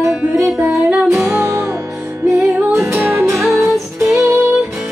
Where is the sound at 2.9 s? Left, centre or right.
Right.